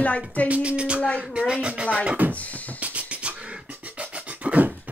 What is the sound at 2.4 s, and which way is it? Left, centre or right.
Beatboxing, left.